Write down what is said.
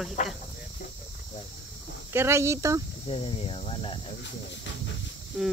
Rojita. ¿Qué rayito? Ese es de mi mamá, la última.